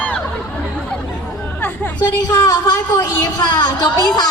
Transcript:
สวัสดีค่ะฝ้าย4EVE ค่ะ จบปี